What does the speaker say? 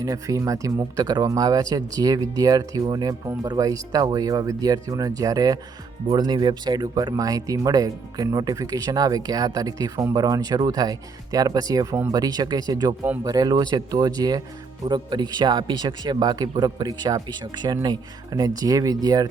એને ફીમાંથી મુક્ત કરવામાં આવ્યા છે. જે વિદ્યાર્થીઓને ફોર્મ ભરવા ઈચ્છતા હોય એવા વિદ્યાર્થીઓને જ્યારે બોર્ડની વેબસાઇટ ઉપર માહિતી મળે કે નોટિફિકેશન આવે કે આ તારીખથી ફોર્મ ભરવાનું શરૂ થાય, ત્યાર પછી એ ફોર્મ ભરી શકે છે. જો ફોર્મ ભરેલું હશે તો જ એ પૂરક પરીક્ષા આપી શકશે, બાકી પૂરક પરીક્ષા આપી શકશે નહીં. અને જે વિદ્યાર્થી